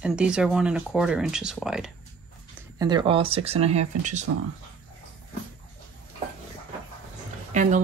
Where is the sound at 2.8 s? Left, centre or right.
Centre.